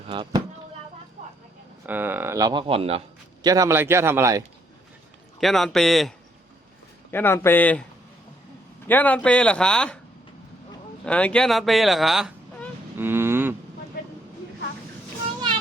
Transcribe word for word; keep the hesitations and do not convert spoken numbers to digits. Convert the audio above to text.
ครับ อ่าเราพักผ่อนเนาะแก้วทำอะไรแก้วทำอะไร แก้วนอนเป แก้วนอนเป แก้วนอนเปเหรอคะ อ่าแก้วนอนเปเหรอคะ อืม มันเป็นที่พัก